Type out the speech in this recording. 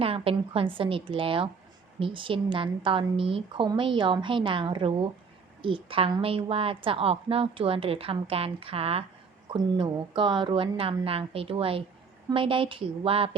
นางเป็นคนสนิทแล้ว มิเช่นนั้นตอนนี้คงไม่ยอมให้นางรู้ อีกทั้งไม่ว่าจะออกนอกจวนหรือทำการค้า คุณหนูก็ล้วนนำนางไปด้วย ไม่ได้ถือว่า